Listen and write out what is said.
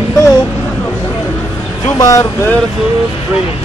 2, Jumar versus Prince.